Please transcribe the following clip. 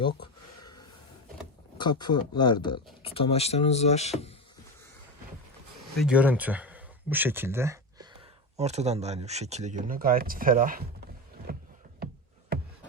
Yok. Kapılarda tutamaçlarımız var. Ve görüntü bu şekilde. Ortadan da aynı bu şekilde görünüyor. Gayet ferah.